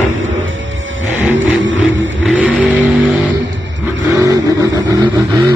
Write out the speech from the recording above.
(no speech)